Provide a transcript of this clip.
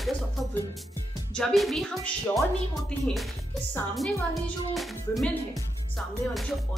Of a women. जब भी हम श्योर नहीं होते हैं कि सामने वाली जो वुमेन है, सामने वाली जो।